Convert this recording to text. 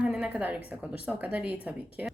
Hani ne kadar yüksek olursa o kadar iyi tabii ki.